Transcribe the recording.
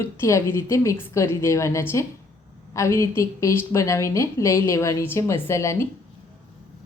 દૂધથી આવી રીતે મિક્સ કરી દેવાના છે. આવી રીતે એક પેસ્ટ બનાવીને લઈ લેવાની છે મસાલાની.